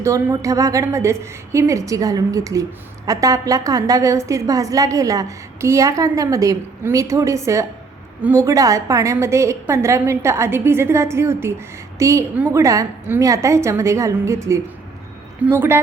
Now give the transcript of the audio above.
दोन मोठ्या भागांमध्येच ही मिरची घालून घेतली. आता आपला कांदा व्यवस्थित भाजला गेला की या कांद्यामध्ये मी थोडीसं मुगडाळ पाण्यामध्ये एक 15 मिनटं आधी भिजत घातली होती, ती मुगडाळ मी आता ह्याच्यामध्ये घालून घेतली. मुगडाळ.